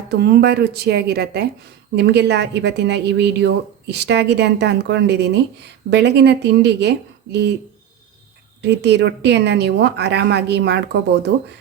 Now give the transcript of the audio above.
ತುಂಬ ರುಚಿಯಾಗಿರತ್ತೆ. ನಿಮಗೆಲ್ಲ ಇವತ್ತಿನ ಈ ವಿಡಿಯೋ ಇಷ್ಟ ಆಗಿದೆ ಅಂತ ಅಂದ್ಕೊಂಡಿದ್ದೀನಿ. ಬೆಳಗಿನ ತಿಂಡಿಗೆ ಈ ರೀತಿ ರೊಟ್ಟಿಯನ್ನು ನೀವು ಆರಾಮಾಗಿ ಮಾಡ್ಕೋಬೋದು.